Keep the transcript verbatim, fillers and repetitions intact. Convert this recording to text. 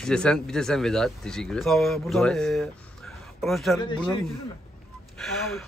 Bir de sen, bir de sen veda et. Teşekkür ederim. Sağ ol. Buradan e, arkadaşlar buradan.